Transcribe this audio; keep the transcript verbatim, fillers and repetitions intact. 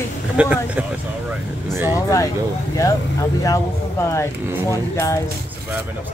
Come on. It's all, it's all right. It's all right. Yep. Abiyah will provide. Come on, you guys. Surviving.